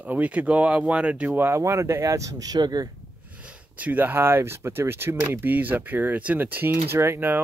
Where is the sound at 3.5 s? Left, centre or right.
Right.